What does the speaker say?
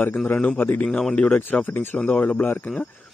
இருக்குது. இந்த ரெண்டும் பார்த்துக்கிட்டிங்கன்னா வண்டியோட எக்ஸ்ட்ரா ஃபிட்டிங்ஸில் வந்து அவைலபிளாக இருக்குங்க.